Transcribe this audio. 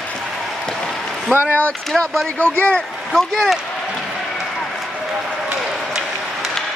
Come on, Alex, get up, buddy. Go get it. Go get it.